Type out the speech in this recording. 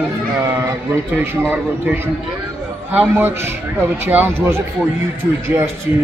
Rotation, a lot of rotation. How much of a challenge was it for you to adjust to